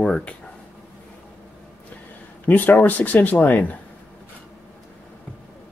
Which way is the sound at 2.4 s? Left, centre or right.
Left.